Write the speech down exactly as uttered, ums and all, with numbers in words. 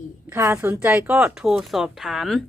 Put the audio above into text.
ค่ะสนใจก็โทรสอบถาม